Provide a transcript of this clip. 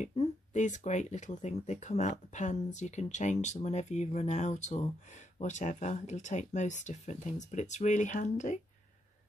Newton. These great little things, they come out the pans, you can change them whenever you run out or whatever. It'll take most different things, but it's really handy.